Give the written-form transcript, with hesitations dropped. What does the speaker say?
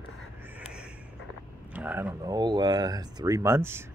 I don't know, 3 months.